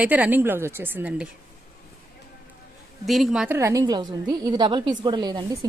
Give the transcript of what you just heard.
అయితే running blouse వచ్చేసిందండి. దీనికి మాత్రం రన్నింగ్ బ్లౌజ్ ఉంది. ఇది డబల్ పీస్ కూడా లేదండి.